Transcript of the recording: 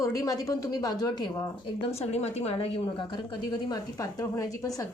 कोरडी माती पण तुम्ही बाजूला ठेवा, एकदम सगळी माती मळायला घेऊ नका, कारण कधी कधी माती पातळ होण्याची पण.